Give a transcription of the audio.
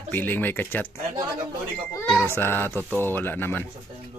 Piling may kachat. Pero sa totoo wala naman.